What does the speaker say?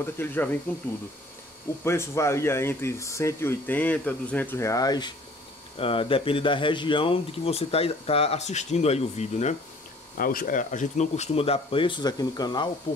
Que ele já vem com tudo. O preço varia entre 180 e 200 reais, depende da região de que você tá assistindo aí o vídeo, né? A gente não costuma dar preços aqui no canal por